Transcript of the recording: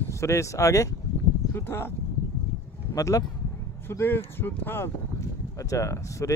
सुरेश आगे? सुथार। मतलब? सुरेश सुथार। अच्छा, सुरेश।